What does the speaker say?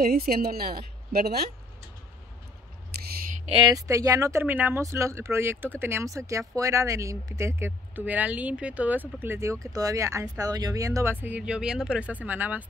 Estoy diciendo nada, ¿verdad? Ya no terminamos el proyecto que teníamos aquí afuera de que estuviera limpio y todo eso, porque les digo que todavía ha estado lloviendo, va a seguir lloviendo, pero esta semana va a